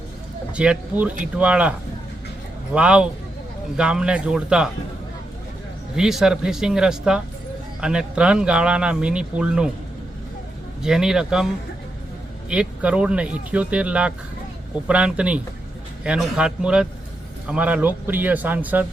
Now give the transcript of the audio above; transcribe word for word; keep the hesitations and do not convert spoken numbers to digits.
જેતપુર ઇટવાડા વાવ ગામને જોડતા રીસર્ફેસિંગ રસ્તા અને ત્રણ ગાળાના મિની પુલનું, જેની રકમ એક કરોડ ને ઇઠ્યોતેર લાખ ઉપરાંતની, એનું ખાતમુહૂર્ત અમારા લોકપ્રિય સાંસદ.